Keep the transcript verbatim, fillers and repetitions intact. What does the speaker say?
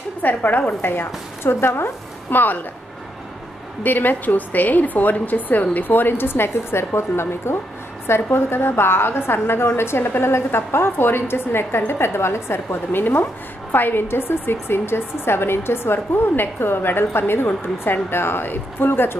సరిపడా ఉంటాయా చూద్దామా? మామూలుగా దీని మీద చూస్తే ఇది ఫోర్ ఇంచెస్ ఉంది. ఫోర్ ఇంచెస్ నెక్కి సరిపోతుందా మీకు? సరిపోదు కదా. బాగా సన్నగా ఉండే చిన్నపిల్లలకి తప్ప four inches neck అంటే పెద్దవాళ్ళకి సరిపోదు. Minimum five inches, six inches, seven inches వరకు నెక్ వెడల్పు అనేది ఉంటుంది సెంట ఫుల్గా.